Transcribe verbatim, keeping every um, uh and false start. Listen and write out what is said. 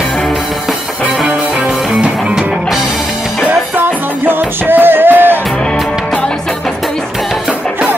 Red stars on your chest. Call yourself a spaceman. Hey!